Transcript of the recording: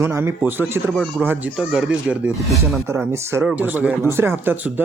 आम्ही पोचलो चित्रपटगृहात, जिथं गर्दीच गर्दी होती. त्याच्यानंतर आम्ही सरळ घुसलो. दुसऱ्या हप्त्यात सुद्धा.